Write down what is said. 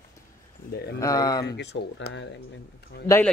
Để em lấy cái sổ ra em coi. Đây là.